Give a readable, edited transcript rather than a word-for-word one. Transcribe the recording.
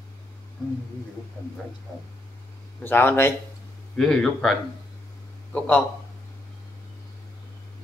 Rút hình quá trời. Sao anh Phi? Với rút hình. Cúc không?